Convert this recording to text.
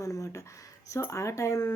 అనమాట. సో ఆ టైం.